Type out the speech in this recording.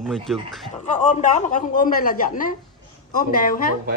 Con ôm đó mà con không ôm đây là giận á. Ôm đều hết.